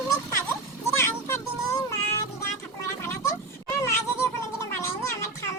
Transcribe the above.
Puzzle, যেটা আগেকার দিনে মা, দিদা, ঠাকুমারা বানাতেন। আমার মা যদিও কোনোদিনও বানায়নি, আমার ঠাম্মা।